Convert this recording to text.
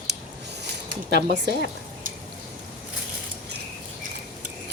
ตำบ่แซ่บ